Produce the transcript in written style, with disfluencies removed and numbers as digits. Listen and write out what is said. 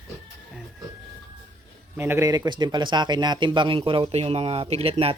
Ayan. May nagre-request din pala sa akin na timbangin ko raw to yung mga piglet natin.